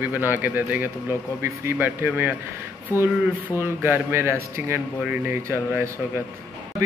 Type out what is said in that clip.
भी बना के दे देंगे तुम लोग को। अभी फ्री बैठे हुए हैं, फुल फुल घर में resting and boring नहीं चल रहा है इस वक्त। अभी।